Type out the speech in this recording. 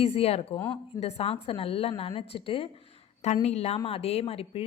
ஈஸியாக இருக்கும். இந்த சாக்ஸை நல்லா நனைச்சிட்டு தண்ணி இல்லாமல் அதே மாதிரி.